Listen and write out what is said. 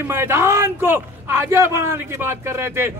मैदान को आगे बढ़ाने की बात कर रहे थे।